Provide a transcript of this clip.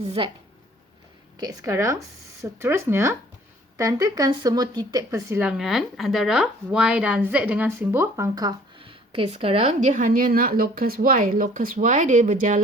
Z. Okey, sekarang seterusnya, tandakan semua titik persilangan antara Y dan Z dengan simbol pangkah. Okey, sekarang dia hanya nak locus Y. Locus Y dia berjalan.